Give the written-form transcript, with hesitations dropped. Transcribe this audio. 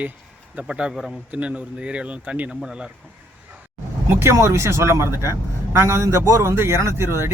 இந்த பட்டாபுரம், திண்ணனூர் இந்த ஏரியாவிலாம் தண்ணி ரொம்ப நல்லாயிருக்கும். முக்கியமாக ஒரு விஷயம் சொல்ல மறந்துட்டேன். நாங்கள் வந்து இந்த போர் வந்து 220 அடி.